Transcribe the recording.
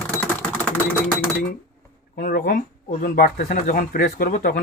টিং টিং টিং টিং টিং, কোনো রকম ওজন বাড়তেছে না। যখন প্রেস করব তখন।